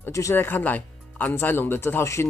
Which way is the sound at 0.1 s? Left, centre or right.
Left.